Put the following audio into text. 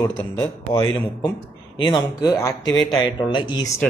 കൊടുത്തിട്ടുണ്ട്, ഓയിലും ഉപ്പും. ഇനി നമുക്ക് ആക്ടിവേറ്റ് ആയിട്ടുള്ള ഈസ്റ്റ്.